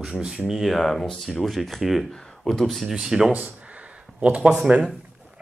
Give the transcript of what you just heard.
Je me suis mis à mon stylo, j'ai écrit Autopsie du silence en 3 semaines.